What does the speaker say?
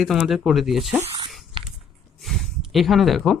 তোমাদের করে দিয়েছে। এখানে দেখো।